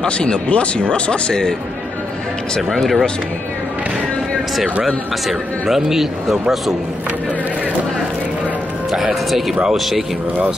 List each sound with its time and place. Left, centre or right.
0.0 s speech: left
0.5 s speech: left
2.7 s speech: centre
5.7 s a man's voice: centre
9.8 s speech: centre